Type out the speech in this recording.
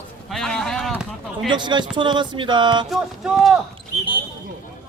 하얀아, 하얀아. 공격 시간 10초 남았습니다. 10초, 10초.